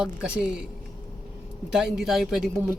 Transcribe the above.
Kasi hindi tayo pwedeng pumunta.